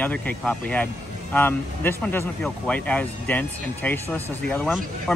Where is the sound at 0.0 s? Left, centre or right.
Centre.